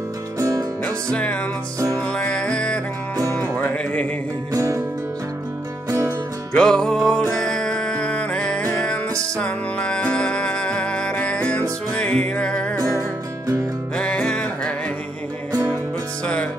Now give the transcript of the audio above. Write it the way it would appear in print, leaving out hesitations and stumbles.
No sense in letting waste. Golden in the sunlight and sweeter than rain, but such.